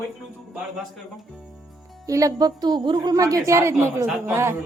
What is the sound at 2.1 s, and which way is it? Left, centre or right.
A woman's voice, right.